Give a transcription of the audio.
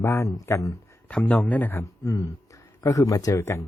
บ้านกันทำนองนั้นนะครับ ก็คือมาเจอกัน